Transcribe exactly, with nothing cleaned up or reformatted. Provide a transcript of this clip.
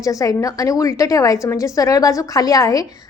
साईडनं आणि उलटं ठेवायचं, म्हणजे सरळ बाजू खाली आहे.